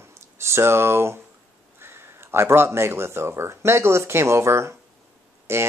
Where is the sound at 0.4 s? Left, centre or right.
Right.